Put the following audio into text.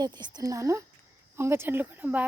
తీస్తున్నాను. వంగ చెట్లు కూడా బాగా.